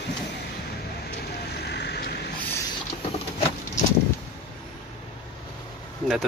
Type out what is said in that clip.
Ito.